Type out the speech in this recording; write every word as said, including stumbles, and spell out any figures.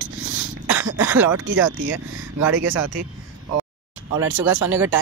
Allot की जाती है गाड़ी के साथ ही। और और so guys finally अगर टाइम।